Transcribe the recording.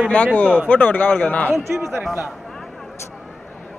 మాకు ఫోటో ఒకటి కావాలి కదా. చూపిస్తారు ఇట్లా.